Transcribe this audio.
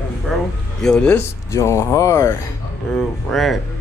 Bro. Yo, this joint hard. Real rap.